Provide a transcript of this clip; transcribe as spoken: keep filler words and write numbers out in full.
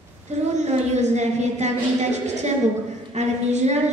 Trudno, Józefie, tak widać chce Bóg, ale mi żal.